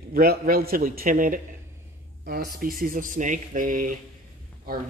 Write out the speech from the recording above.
Relatively timid species of snake. They are